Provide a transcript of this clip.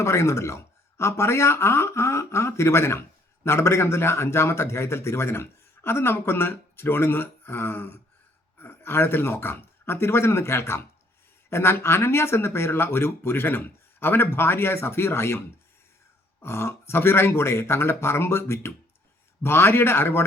പറയുന്നുണ്ടല്ലോ. ആ ആ ആ ആ തിരുവചനം, നടപടി ഗ്രന്ഥത്തിലെ 5-ാമത്തെ അധ്യായത്തിൽ തിരുവചനം, അത് നമുക്കൊന്ന് ഇച്ചിരി ആഴത്തിൽ നോക്കാം. ആ തിരുവചനം ഒന്ന് കേൾക്കാം. എന്നാൽ അനന്യാസ് എന്ന പേരുള്ള ഒരു പുരുഷനും അവന്റെ ഭാര്യയായ സഫീറായും കൂടെ തങ്ങളുടെ പറമ്പ് വിറ്റു. ഭാര്യയുടെ അറിവോടെ.